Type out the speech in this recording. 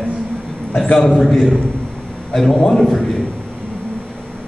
I've got to forgive. I don't want to forgive.